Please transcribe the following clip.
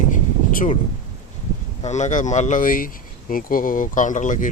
చూడు అన్నాక మళ్ళీ పోయి ఇంకో కౌంటర్లోకి.